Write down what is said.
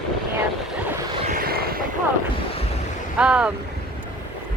And